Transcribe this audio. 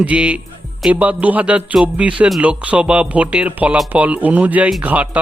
যে এবার 2024-এর লোকসভা ভোটের ফলাফল অনুযায়ী ঘাটাল।